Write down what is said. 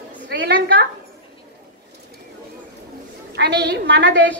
శ్రీలంక అని మన దేశ.